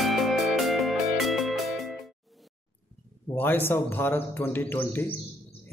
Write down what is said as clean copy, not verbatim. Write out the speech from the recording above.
Voice of Bharat 2020.